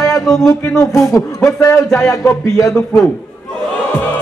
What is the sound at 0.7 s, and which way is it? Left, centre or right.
Speech, left.